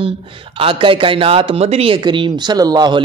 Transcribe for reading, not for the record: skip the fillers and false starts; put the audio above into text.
आका कायनात मदनी करीम सल्लल्लाहु।